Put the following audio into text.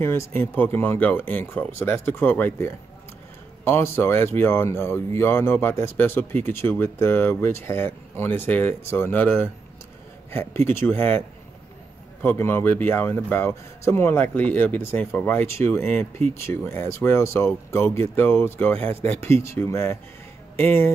Appearance in Pokemon Go, end quote. So that's the quote right there. Also, as we all know, you all know about that special Pikachu with the witch hat on his head. So another Pikachu hat Pokemon will be out and about. So more likely it'll be the same for Raichu and Pichu as well. So go get those. Go hatch that Pichu, man. And